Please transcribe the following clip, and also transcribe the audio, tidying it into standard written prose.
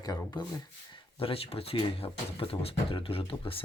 Таке робили. До речі, працює, я запитав господаря, дуже добре, все.